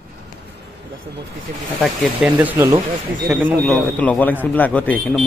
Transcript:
এটা Cape bandage ল'লোঁ। Actually মোক এইটো ল'ব লাগিছিল বোলে আগতেই, কিন্তু।